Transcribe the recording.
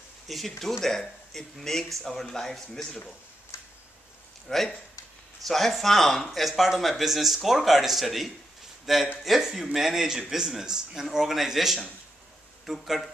If you do that, it makes our lives miserable, right? So I have found, as part of my business scorecard study, that if you manage a business, an organization, to cut